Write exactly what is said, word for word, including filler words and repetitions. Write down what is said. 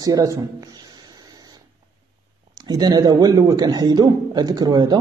مكسرة. إذا هذا هو الأول كنحيدوه، هذا ال creux هذا.